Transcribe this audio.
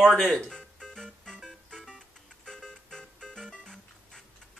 Retarded.